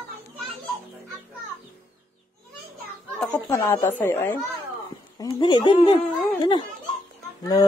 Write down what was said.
Takot man ata sa'yo ay. Ay, dali, dun, dun. Dun na. No.